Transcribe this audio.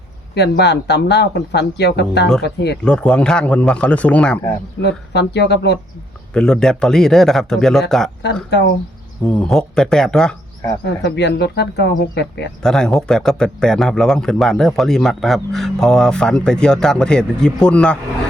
เพื่อนบ้านตำลาวเพิ่นฝันเกี่ยวกับต่างประเทศ รถขวางทางเพิ่นว่าเขาเลยสูลงน้ำ ครับ รถฝันเกี่ยวกับรถ เป็นรถแดดปอลี่เด้อนะครับทะเบียนรถกะ คันเก่า 688เนาะ ครับ เออทะเบียนรถคันเก่า688 ถ้าให้68กับ88นะครับระวังเพื่อนบ้านเด้อพอลี่มักนะครับเพราะว่าฝันไปเที่ยวต่างประเทศเป็นญี่ปุ่นเนาะ